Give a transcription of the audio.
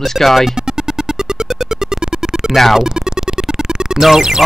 This guy. Now. No.